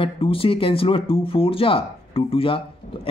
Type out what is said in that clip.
2 से कैंसिल हुआ, 2 4 जा 2 2 जा, तो।